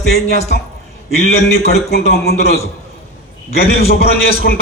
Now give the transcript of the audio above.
ఏం చేస్తాం? ఇళ్ళన్నీ కడుక్కుంటాం ముందు రోజు, గదిని శుభ్రం చేసుకుంటాం.